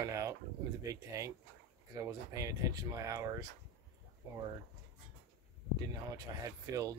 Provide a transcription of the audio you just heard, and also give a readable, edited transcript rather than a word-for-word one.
Out with a big tank because I wasn't paying attention to my hours or didn't know how much I had filled.